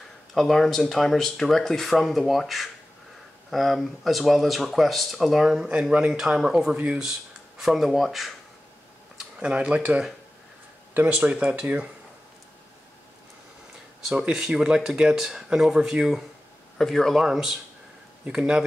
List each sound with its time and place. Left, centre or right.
0.3 s speech: centre
9.4 s speech: centre
11.1 s speech: centre
14.1 s speech: centre